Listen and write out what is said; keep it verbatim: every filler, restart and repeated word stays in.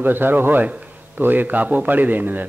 ઘસારો હોય તો એ કાપો પાડી દે એની અંદર.